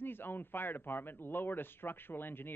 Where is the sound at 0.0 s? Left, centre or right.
Left.